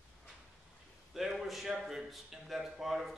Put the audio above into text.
There were shepherds in that part of